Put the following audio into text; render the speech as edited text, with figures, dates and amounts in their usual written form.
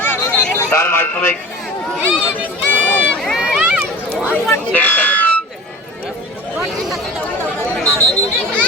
তার মাধ্যমে দেখেছেন।